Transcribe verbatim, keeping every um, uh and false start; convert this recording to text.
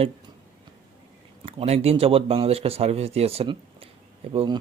অনেক দিন যাবৎ বাংলাদেশকে সার্ভিস দিয়েছেন এবং।